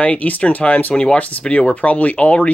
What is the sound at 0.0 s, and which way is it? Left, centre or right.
Speech, left.